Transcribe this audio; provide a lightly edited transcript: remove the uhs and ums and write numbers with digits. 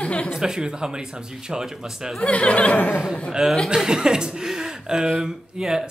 Especially with how many times you charge up my stairs. Yeah.